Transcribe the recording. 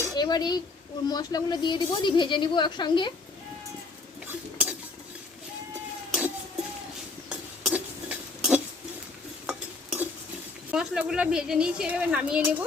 এবার এই মশলাগুলো দিয়ে দিব, দিয়ে ভেজে নিব একসঙ্গে। মশলাগুলো ভেজে নিয়েছি, এভাবে নামিয়ে নেব।